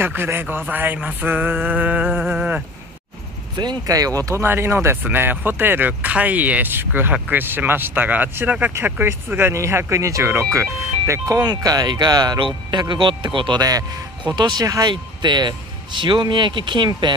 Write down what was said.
着でございます。前回お隣のですね、ホテル海へ宿泊しましたが、あちらが客室が226で、今回が605ってことで、今年入って潮見駅近辺。